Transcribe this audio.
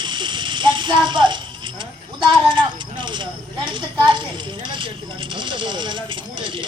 Example, உதாரணம், எடுத்துக்காட்டு. என்ன எடுத்துக்காட்டு? மூஞ்ச பாரு, நல்லா இருக்கு மூதேவி.